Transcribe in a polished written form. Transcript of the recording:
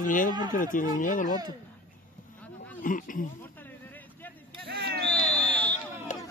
Miedo porque le tienen miedo al vato.